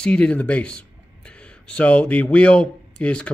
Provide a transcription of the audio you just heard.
Seated in the base. So the wheel is